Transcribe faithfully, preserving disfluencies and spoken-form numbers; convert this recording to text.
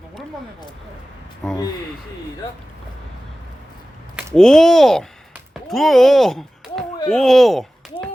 오랜만에 해봐갖고. 어. 시작. 오! 둘, 오! 오! 오!